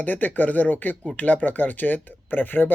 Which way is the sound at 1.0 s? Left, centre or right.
Left.